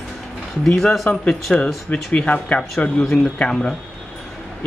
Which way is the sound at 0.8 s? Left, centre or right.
Centre.